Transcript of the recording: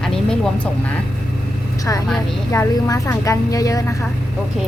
อันนี้ไม่รวมส่งนะ ค่ะ ประมาณนี้ อย่าลืมมาสั่งกันเยอะๆนะคะ โอเค